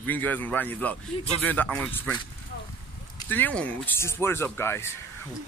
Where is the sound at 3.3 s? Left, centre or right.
Centre.